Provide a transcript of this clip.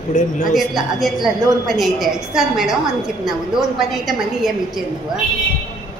అది ఎట్లా లోన్ పని అయితే ఇస్తాను మేడం అని చెప్పినావు. లోన్ పని అయితే మళ్ళీ ఏమి ఇచ్చేది నువ్వు?